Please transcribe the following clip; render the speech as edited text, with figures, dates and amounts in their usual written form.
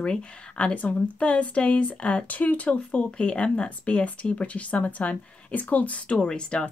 And it's on from Thursdays 2 till 4 p.m. That's BST, British Summertime. It's called Storystarter.